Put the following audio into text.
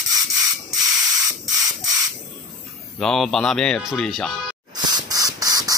然后把那边也处理一下。